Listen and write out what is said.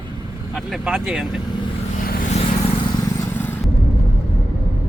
అట్లే పాస్ చేయి అంతే.